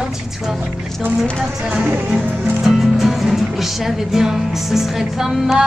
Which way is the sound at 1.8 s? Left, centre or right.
Right.